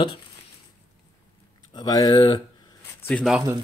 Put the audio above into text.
Weil sich nach einem